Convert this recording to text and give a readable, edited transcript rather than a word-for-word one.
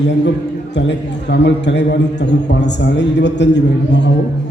இயங்கும் தமிழ் கலைவாணி தமிழ் பாடசாலை 25 வருடமாகவும்.